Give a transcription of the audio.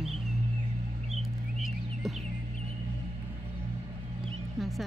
Masa.